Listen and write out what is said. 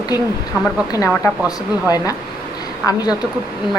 Cooking আমার পক্ষে নেওয়াটা পসিবল হয় না। আমি যতটুকু।